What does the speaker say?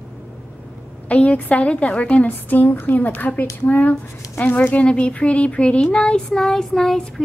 Are you excited that we're going to steam clean the carpet tomorrow? And we're going to be pretty, pretty nice, nice, nice, pretty.